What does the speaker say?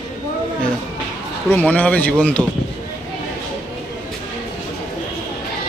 পুরো মনে হবে জীবন্ত।